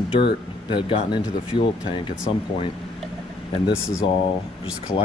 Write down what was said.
Dirt that had gotten into the fuel tank at some point, and this is all just collected.